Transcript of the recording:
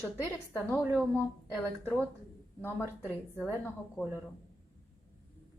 4 встановлюємо електрод номер 3 зеленого кольору.